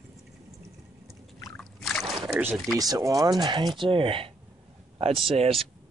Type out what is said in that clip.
There's a decent one right there. I'd say it's